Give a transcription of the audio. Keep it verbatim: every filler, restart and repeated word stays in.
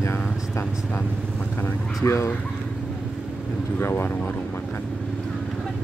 Ya, stand-stand makanan kecil dan juga warung-warung makan.